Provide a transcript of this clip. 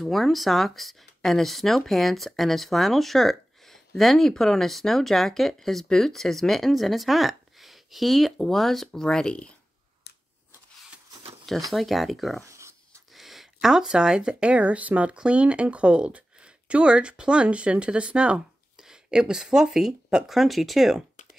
Warm socks and his snow pants and his flannel shirt. Then he put on his snow jacket, his boots, his mittens, and his hat. He was ready. Just like Addie Girl. Outside, the air smelled clean and cold. George plunged into the snow. It was fluffy, but crunchy too.